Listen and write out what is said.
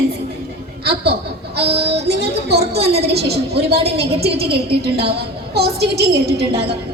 അപ്പോ നിങ്ങൾക്ക് പുറത്തു വന്നതിന് ശേഷം ഒരുപാട് നെഗറ്റിവിറ്റി കേട്ടിട്ടുണ്ടാവാം, പോസിറ്റിവിറ്റിയും കേട്ടിട്ടുണ്ടാകാം.